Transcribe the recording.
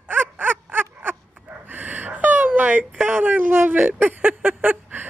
Oh my God, I love it.